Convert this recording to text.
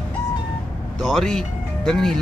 Daardie ding in die